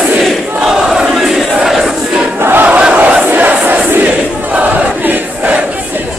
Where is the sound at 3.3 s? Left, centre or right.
Right.